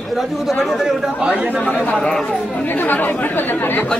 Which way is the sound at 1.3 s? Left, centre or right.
Right.